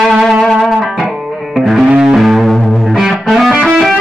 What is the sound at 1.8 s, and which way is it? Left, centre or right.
Music, centre.